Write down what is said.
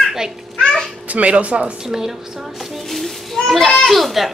Like tomato sauce. Tomato sauce, maybe. We got two of them.